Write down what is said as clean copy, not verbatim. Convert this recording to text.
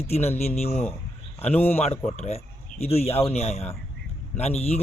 ರೀತಿಯಲ್ಲಿ ನೀವು ಅನುವು ಮಾಡಿಕೊಟ್ರೆ ಇದು ಯಾವ ನ್ಯಾಯ? ನಾನು ಈಗ.